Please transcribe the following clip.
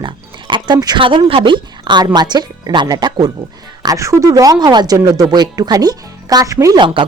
না, একদম সাধারণভাবেই আর মাছের রান্নাটা করব। আর শুধু রং হওয়ার জন্য দেবো একটুখানি কাশ্মীরি লঙ্কা।